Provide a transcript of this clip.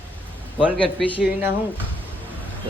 Colgate પીસી વિના હું.